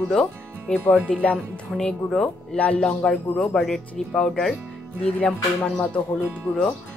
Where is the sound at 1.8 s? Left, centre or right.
Centre.